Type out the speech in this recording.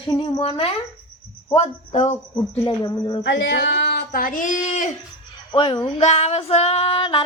ની મોને હોત તો કુટલે મહેમાન જોડે. અલ્યા તારી ઓય ઊંઘ આવે છે.